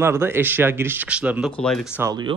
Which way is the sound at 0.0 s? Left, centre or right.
Centre.